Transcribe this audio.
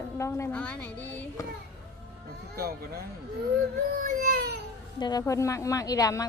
ลองได้ไหม เอาอันไหนดี เอาคือเก่าก็ได้ เดี๋ยวเราเพิ่นมักอีหลามัก